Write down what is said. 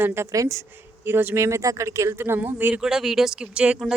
అంట ఫ్రెండ్స్. ఈరోజు మేమైతే అక్కడికి వెళ్తున్నాము. మీరు కూడా వీడియో స్కిప్ చేయకుండా.